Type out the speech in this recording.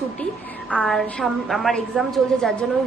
ছুটি, আর আমার এক্সাম চলছে, যার জন্য আমি।